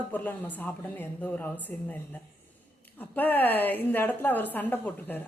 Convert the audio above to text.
பொருளை நம்ம சாப்பிடணும்னு எந்த ஒரு அவசியமே இல்லை. அப்போ இந்த இடத்துல அவர் சண்டை போட்டிருக்காரு.